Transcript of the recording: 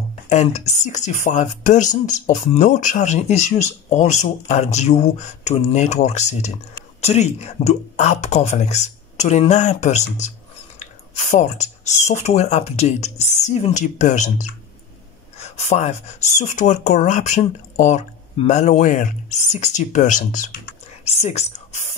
And 65% of no charging issues also are due to network setting. 3. The app conflicts, 39%. Fourth, software update, 70%. 5. Software corruption or malware, 60%. 6.